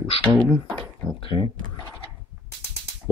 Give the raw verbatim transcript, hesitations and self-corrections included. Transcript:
Schrauben. Okay.